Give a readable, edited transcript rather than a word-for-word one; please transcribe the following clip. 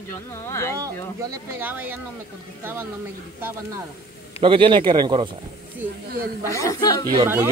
Yo no, ay, Dios. Yo le pegaba, ella no me contestaba, no me gritaba nada. Lo que tiene es que rencorosa. Sí, y el varón sí. Y orgullosa.